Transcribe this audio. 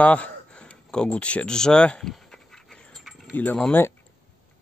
Kogut się drze. Ile mamy?